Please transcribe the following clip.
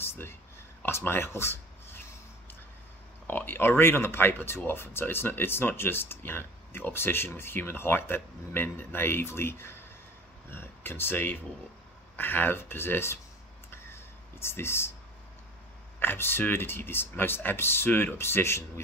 Us males. I read on the paper too often, so it's not just, you know, the obsession with human height that men naively conceive or have, possess. It's this absurdity, this most absurd obsession.